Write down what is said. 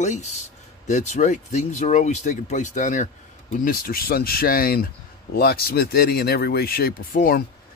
Place. That's right. Things are always taking place down here with Mr. Sunshine Locksmith Eddie in every way, shape, or form.